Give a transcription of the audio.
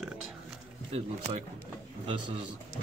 It looks like this is.